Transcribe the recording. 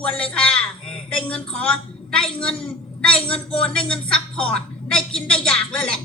ควรเลยค่ะ ได้เงินขอ ได้เงิน ได้เงินโอน ได้เงิน support ได้กินได้อยากเลยแหละ